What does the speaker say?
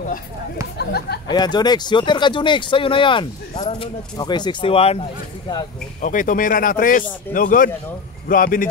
Ayan, Junix. Shooter ka, Junix. Sa'yo na yan. Okay, 61. Okay, tumira ng 3. No good. Grabe ni